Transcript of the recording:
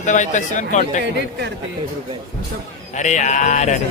तर भाई तशी पण कॉन्टॅक्ट. एडिट करते. अरे यार, अरे.